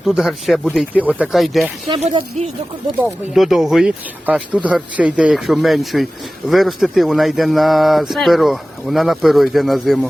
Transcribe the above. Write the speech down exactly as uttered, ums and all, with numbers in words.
Штутгарт ще буде йти, отака йде Це буде більш до, до довгої. До довгої, а Штутгарт ще йде, якщо меншої виростити, вона йде на перо, вона на перо йде на зиму.